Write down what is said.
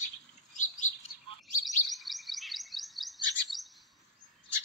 (no speech)